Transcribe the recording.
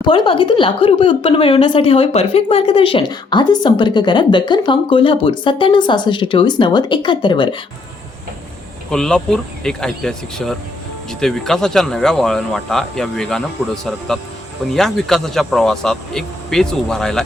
फळबागेतून लाखो रुपये उत्पन्न मिळवण्यासाठी हवे परफेक्ट मार्गदर्शन. आजच संपर्क करा दक्कन फार्म, कोल्हापूर, 9766249071 वर. कोल्हापूर एक ऐतिहासिक शहर, जिथे विकासाच्या नव्या वळणवाटा या वेगानं पुढं सरकतात. पण या विकासाच्या प्रवासात एक पेच उभा राहिला.